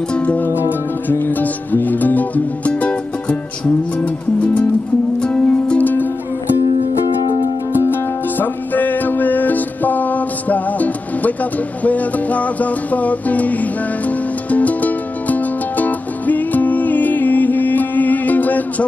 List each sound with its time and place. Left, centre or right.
0.1 s music: centre
0.7 s music: left
5.2 s music: centre
7.8 s music: left